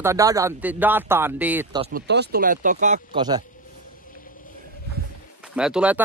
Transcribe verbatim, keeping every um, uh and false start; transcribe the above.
Datan, datan diittosta, mutta tosta tulee tuo kakkosen. Meillä tulee.